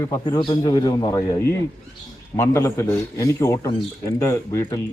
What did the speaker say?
10-25 പേര് പറയുക, ഈ മണ്ഡലത്തിൽ എനിക്ക് വോട്ടുണ്ട്, എൻ്റെ വീട്ടിൽ.